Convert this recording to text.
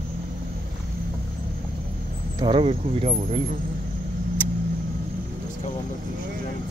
Տարավ երկու վիրավոր էլի։